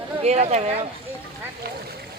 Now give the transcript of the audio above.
โอเคเราแต่งแล้ว